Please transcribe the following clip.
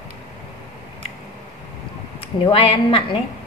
Nếu ai ăn mặn ấy.